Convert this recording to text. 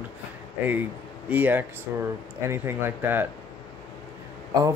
A EX or anything like that of.